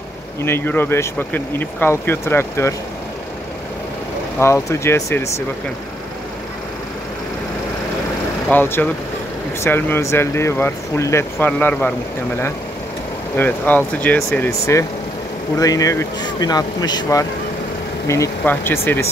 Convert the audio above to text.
Yine Euro 5, bakın inip kalkıyor traktör. 6C serisi bakın. Alçalıp yükselme özelliği var. Full led farlar var muhtemelen. Evet, 6C serisi. Burada yine 3060 var. Minik bahçe serisi.